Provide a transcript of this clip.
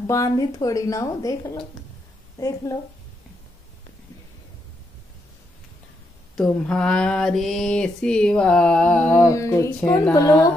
बांधी थोड़ी ना हो, देख लो देख लो। तुम्हारे सिवा कुछ ना।